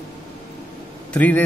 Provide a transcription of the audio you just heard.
3.